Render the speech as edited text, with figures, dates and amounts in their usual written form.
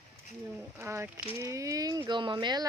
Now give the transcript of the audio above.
Yung aking gumamela.